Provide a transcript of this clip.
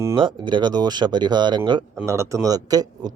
ഗ്രഹദോഷ പരിഹാരങ്ങൾ നടത്തുന്നതൊക്കെ.